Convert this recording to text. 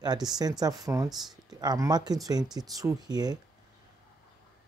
At the center front, I'm marking 22 here.